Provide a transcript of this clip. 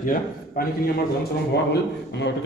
এতিয়া পানীখিনি আমাৰ গৰম চৰম হোৱা হ'ল। আমাৰ।